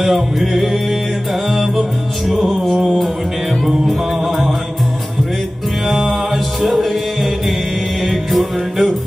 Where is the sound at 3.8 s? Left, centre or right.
Centre.